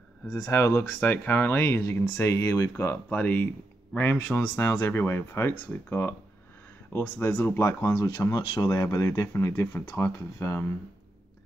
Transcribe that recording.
This is how it looks state currently. As you can see here, we've got bloody ramshorn snails everywhere, folks. We've got also those little black ones, which I'm not sure they are, but they're definitely different type of